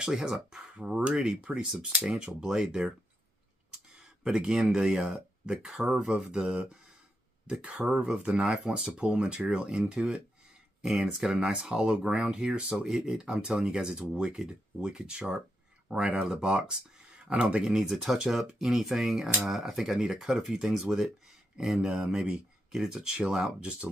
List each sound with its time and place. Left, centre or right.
0.0 s speech: centre
2.4 s speech: centre
4.0 s a sound: centre
4.7 s speech: centre
6.0 s speech: right